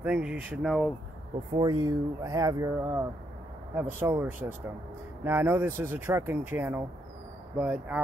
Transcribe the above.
Things you should know before you have a solar system. Now I know this is a trucking channel, but I